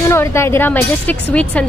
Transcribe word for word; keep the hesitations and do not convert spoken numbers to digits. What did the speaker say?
ನೋಡ್ತಾ ಇದ್ದೀರಾ Majestic sweets ಅಂತ.